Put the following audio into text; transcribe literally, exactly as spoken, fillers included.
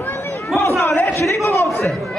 Pozna leči nikomowce.